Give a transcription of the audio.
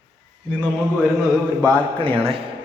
ഇനി നമുക്ക് വരുന്നത് ഒരു ബാൽക്കണിയാണേ.